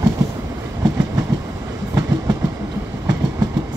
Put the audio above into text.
(no speech)